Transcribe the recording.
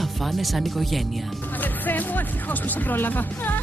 Να φάνε σαν οικογένεια. Αδερφέ μου, ευτυχώς που σε πρόλαβα.